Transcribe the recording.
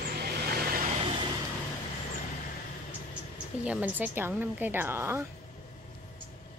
Bây giờ mình sẽ chọn 5 cây đỏ.